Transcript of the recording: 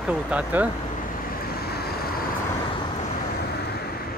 Căutată.